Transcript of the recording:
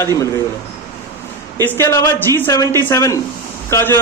मिल गई उन्हें। इसके अलावा G77 का जो।